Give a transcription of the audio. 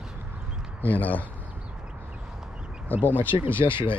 And I bought my chickens yesterday.